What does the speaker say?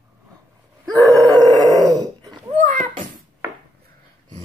What?